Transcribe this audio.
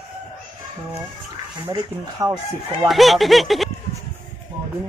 ดู ผมไม่ได้กินข้าว 10 กว่าวันครับ ดู โอ้ ดู